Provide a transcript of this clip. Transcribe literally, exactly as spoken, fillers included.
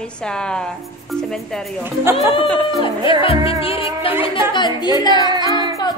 Sa sementeryo. Ipagtitirik namin ng kandila ang.